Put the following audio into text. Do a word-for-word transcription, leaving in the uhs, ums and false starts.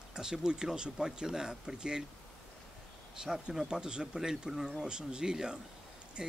Ha sabut que no se pot quedar perquè ell sap que no pot ser per ell per una raó senzilla.